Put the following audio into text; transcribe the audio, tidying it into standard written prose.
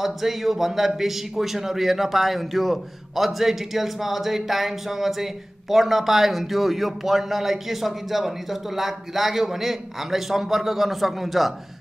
अझै योभन्दा बेसी क्वेसनहरू हेर्न पाए हुन्थ्यो, अझै डिटेल्समा अझै टाइमसँग चाहिँ पढ्न पाए हुन्थ्यो, यो पढ्नलाई के सकिन्छ भन्ने जस्तो लाग्यो भने हामीलाई सम्पर्क गर्न सक्नुहुन्छ।